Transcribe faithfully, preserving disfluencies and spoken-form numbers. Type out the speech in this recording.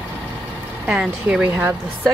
And here we have the second.